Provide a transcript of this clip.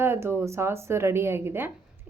ಅದು ಸಾಸ್ ರೆಡಿಯಾಗಿದೆ.